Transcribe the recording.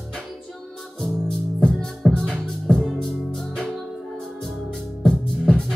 Cage on my own till I found the key, found my flow.